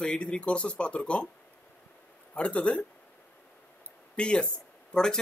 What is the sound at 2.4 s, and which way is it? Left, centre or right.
Speech, left.